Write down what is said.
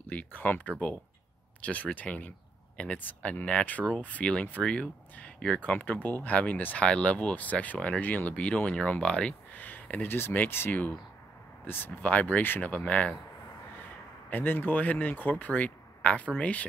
Comfortable just retaining, and it's a natural feeling for you. You're comfortable having this high level of sexual energy and libido in your own body, and it just makes you this vibration of a man. And then go ahead and incorporate affirmation.